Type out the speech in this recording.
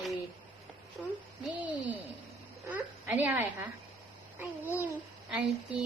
นี่ อันนี้อะไรคะ ไอติม ไอติ